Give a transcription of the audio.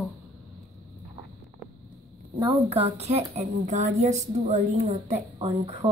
Now Garcat and Ghadius do a link attack on